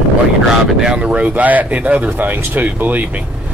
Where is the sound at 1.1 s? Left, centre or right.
Right.